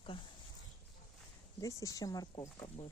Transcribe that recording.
Десь іще морковка буде.